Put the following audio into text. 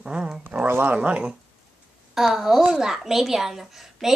Or a lot of money. A whole lot. Maybe I don't know.